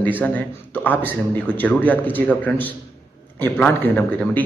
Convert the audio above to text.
Condition है, तो आप इस रेमेडी को जरूर याद कीजिएगा फ्रेंड्स। ये प्लांट किंगडम की रेमेडी।